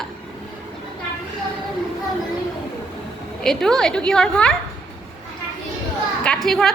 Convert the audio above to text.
এইটো কিহৰ ঘৰ? কাঠি ঘৰত।